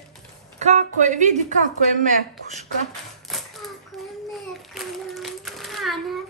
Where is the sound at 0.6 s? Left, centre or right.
Centre.